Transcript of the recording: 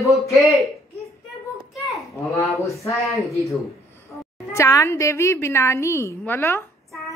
পক্ষে অমাবস্যায়াং তিথৌ। চান দেবী বিনানি বলো।